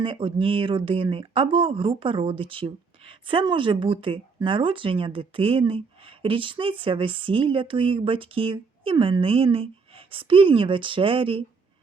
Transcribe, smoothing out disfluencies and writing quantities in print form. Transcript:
Однієї родини або група родичів. Це може бути народження дитини, річниця весілля твоїх батьків, іменини, спільні вечері.